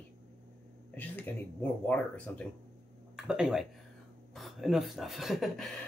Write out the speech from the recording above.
I just think I need more water or something. But anyway, enough stuff.